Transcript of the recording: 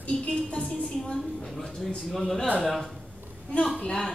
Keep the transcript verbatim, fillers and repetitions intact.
¿Y qué estás insinuando? No estoy insinuando nada. No, claro.